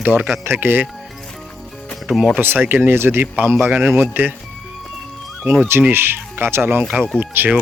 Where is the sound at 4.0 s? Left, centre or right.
Right.